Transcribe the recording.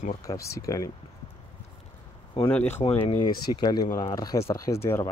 مركب السيكاليم. هنا الاخوان يعني السيكاليم راه رخيص رخيص داير.